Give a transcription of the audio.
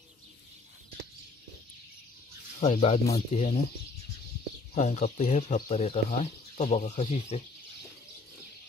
هاي بعد ما انتهينا، هاي نغطيها بهالطريقة، هاي طبقة خفيفة.